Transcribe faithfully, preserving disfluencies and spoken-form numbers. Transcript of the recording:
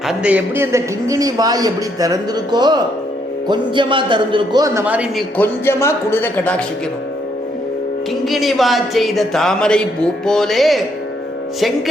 அந்த எப்படி அந்த கிங்கிணி வாய் எப்படி திறந்திருக்கோ, கொஞ்சமாக திறந்திருக்கோ, அந்த மாதிரி நீ கொஞ்சமாக குளிர கடாட்சிக்கணும். கிங்கிணி வாய் செய்த தாமரை பூ போலே செங்க.